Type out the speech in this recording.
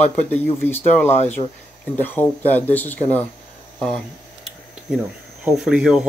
I put the UV sterilizer in the hope that this is gonna, you know, hopefully he'll.